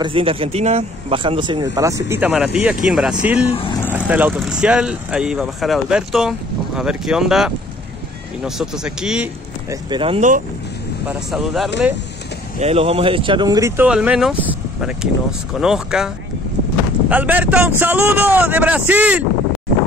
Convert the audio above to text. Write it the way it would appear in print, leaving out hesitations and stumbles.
Presidente de Argentina bajándose en el Palacio Itamaraty, aquí en Brasil. Hasta el auto oficial, ahí va a bajar Alberto. Vamos a ver qué onda. Y nosotros aquí esperando para saludarle. Y ahí los vamos a echar un grito al menos para que nos conozca. Alberto, un saludo de Brasil.